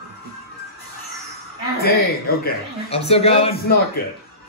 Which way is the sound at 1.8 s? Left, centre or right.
Left.